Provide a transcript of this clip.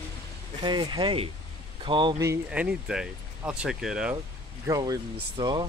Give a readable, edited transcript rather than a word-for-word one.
Hey, hey, call me any day. I'll check it out. Go in the store.